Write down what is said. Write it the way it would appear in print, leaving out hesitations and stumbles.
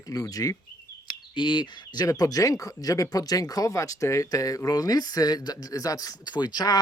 Ludzi. I żeby podziękować te rolnicy za twój czas,